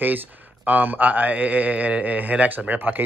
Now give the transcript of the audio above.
Case. I had actually AirPod case.